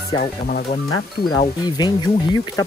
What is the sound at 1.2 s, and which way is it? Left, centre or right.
Speech, centre.